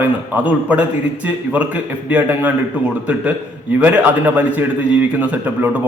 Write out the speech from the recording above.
പറയുന്നത്. അതുൾപ്പെടെ തിരിച്ച് ഇവർക്ക് FD ആയിട്ട് എങ്ങാണ്ട് ഇട്ട് കൊടുത്തിട്ട് ഇവർ അതിന്റെ പലിശ എടുത്ത് ജീവിക്കുന്ന സെറ്റപ്പിലോട്ട്.